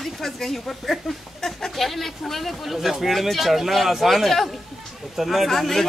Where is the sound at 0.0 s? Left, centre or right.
Centre.